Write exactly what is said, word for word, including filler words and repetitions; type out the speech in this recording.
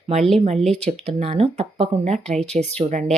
మళ్ళీ మళ్ళీ చెప్తున్నాను, తప్పకుండా ట్రై చేసి చూడండి.